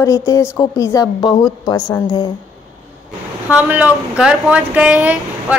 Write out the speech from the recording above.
रितेश को पिज़्ज़ा बहुत पसंद है। हम लोग घर पहुंच गए हैं और।